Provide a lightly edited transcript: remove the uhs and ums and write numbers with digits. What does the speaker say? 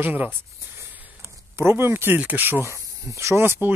Кожен раз. Пробуємо тільки що. Що у нас